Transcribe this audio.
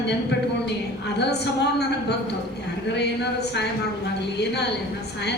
ನೆನ್ಪಿಟ್ಕೊಂಡು ಅದ ಸ್ವಭಾವ ನನಗೆ ಬಂತು. ಯಾರಿಗಾರ ಏನಾರು ಸಹಾಯ ಮಾಡೋದಾಗಲಿ, ಏನಾಗಲಿ, ನಾ ಸಹಾಯ.